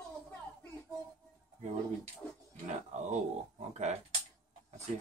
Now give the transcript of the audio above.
Okay, what do we... No. Oh, okay. I see.